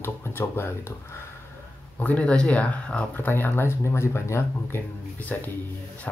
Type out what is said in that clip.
Untuk mencoba gitu. Mungkin itu aja ya. Pertanyaan lain sebenarnya masih banyak, mungkin bisa di.